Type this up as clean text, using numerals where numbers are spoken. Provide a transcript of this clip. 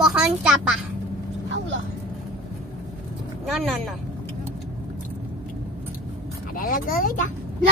Pohon siapa? Allah. No, no, no. Adalah gereja.